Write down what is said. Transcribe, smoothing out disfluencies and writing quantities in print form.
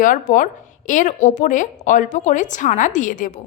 দেওয়ার পর এর ওপরে অল্প করে ছানা দিয়ে দেব।